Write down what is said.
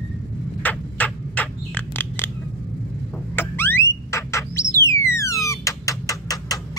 (no speech)